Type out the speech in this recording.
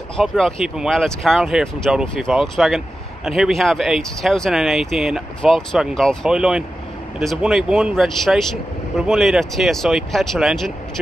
Hope you're all keeping well. It's Carl here from Joe Duffy Volkswagen, and here we have a 2018 Volkswagen Golf Highline. It is a 181 registration with a 1 litre TSI petrol engine,